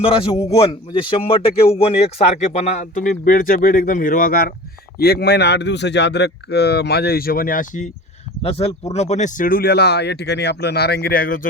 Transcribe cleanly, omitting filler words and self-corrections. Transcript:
सुंदर अशी उगवण, म्हणजे 100% उगवण, एक सारखेपणा. तुम्ही बेडच्या बेड एकदम हिरवागार. 1 महिना 8 दिवसाची अद्रक माझ्या हिशोबाने अशी नसल. पूर्णपणे शेड्यूल याला या ठिकाणी आपलं नारायणगिरी ॲग्रोचं.